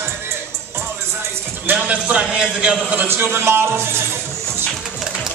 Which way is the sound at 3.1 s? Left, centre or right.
Right.